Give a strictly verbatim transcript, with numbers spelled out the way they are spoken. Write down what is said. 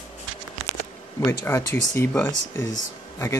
Which I two C bus is, I guess,